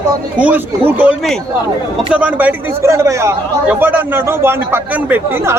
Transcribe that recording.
Who told me? ఒకసారి వాడిని బయటికి తీసుకురండి భయ్యా. ఎవడన్నాడో వాడిని పక్కన పెట్టి నా.